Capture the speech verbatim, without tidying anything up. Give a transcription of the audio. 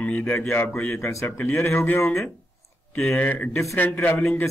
उम्मीद है कि आपको ये कंसेप्ट क्लियर हो गए होंगे कि डिफरेंट ट्रैवलिंग के।